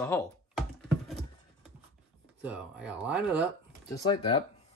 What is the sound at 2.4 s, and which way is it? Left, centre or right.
Speech, centre.